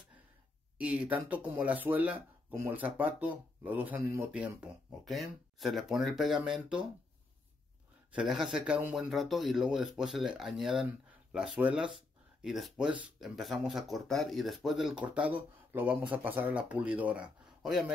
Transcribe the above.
Y tanto como la suela como el zapato, los dos al mismo tiempo, ¿ok? Se le pone el pegamento, se deja secar un buen rato y luego después se le añadan las suelas y después empezamos a cortar y después del cortado lo vamos a pasar a la pulidora. Obviamente.